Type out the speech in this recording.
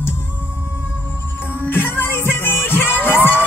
Come on,